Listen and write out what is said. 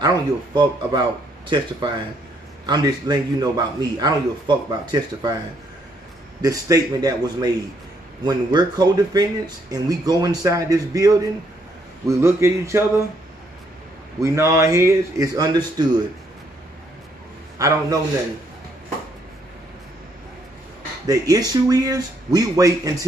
I don't give a fuck about testifying. I'm just letting you know about me. I don't give a fuck about testifying. The statement that was made. When we're co-defendants and we go inside this building, we look at each other, we nod heads, it's understood. I don't know nothing. The issue is we wait until